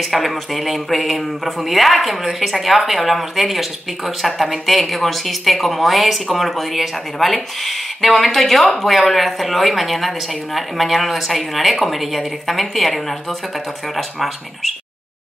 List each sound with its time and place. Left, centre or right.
0.0 s speech: centre